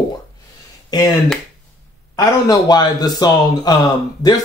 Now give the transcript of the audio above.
And I don't know why the song, there's